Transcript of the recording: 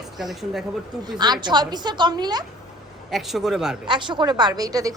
Collection দেখাবো 2 piece. আর 6 পিসের কম নিলে 100 করে বাড়বে। 100 করে বাড়বে। এটা দেখুন।